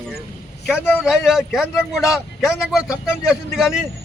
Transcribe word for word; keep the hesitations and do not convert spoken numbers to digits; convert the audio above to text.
కేంద్రం రై- కేంద్రం కూడా కేంద్రం కూడా చట్టం చేసింది కానీ.